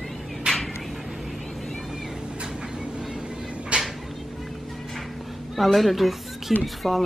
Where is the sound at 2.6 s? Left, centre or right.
Right.